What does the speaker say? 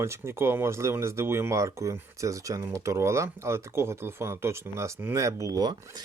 Нікого, можливо, не здивує маркою. Це, звичайно, Motorola, але такого телефону точно у нас не було.